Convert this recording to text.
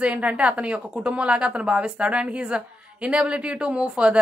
ఏంటంటే అతని యొక్క కుటుంబం లాగా అతను భావిస్తాడు. And his inability to move further.